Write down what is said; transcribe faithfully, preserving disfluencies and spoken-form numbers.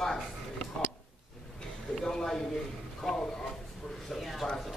They call. They don't allow you to call the office for the Yeah. sponsor.